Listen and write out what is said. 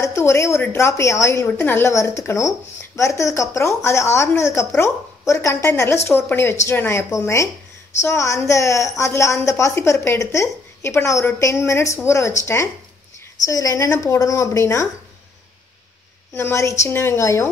வறுத்து ஒரே ஒரு ட்ராப் ஆயில் விட்டு நல்லா வறுத்துக்கணும். வறுத்ததுக்கப்புறம் அது ஆறுனதுக்கப்புறம் ஒரு கண்டெய்னரில் ஸ்டோர் பண்ணி வச்சுருவேன் நான் எப்போவுமே. ஸோ அதில் அந்த பாசிப்பருப்பை எடுத்து இப்போ நான் ஒரு 10 மினிட்ஸ் ஊற வச்சுட்டேன். ஸோ இதில் என்னென்ன போடணும் அப்படின்னா, இந்த மாதிரி சின்ன வெங்காயம்.